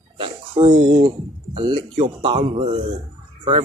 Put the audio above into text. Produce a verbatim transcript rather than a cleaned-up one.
That crawl and lick your bum. For